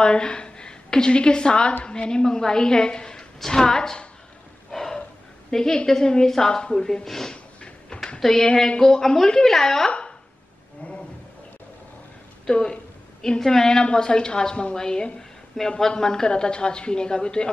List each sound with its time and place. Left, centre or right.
0.0 s a woman's voice: left
4.6 s a sound: centre
5.5 s a woman's voice: centre
7.6 s a sound: left
8.2 s a woman's voice: centre
12.4 s a woman's voice: centre
15.6 s a woman's voice: centre
16.0 s a woman's voice: centre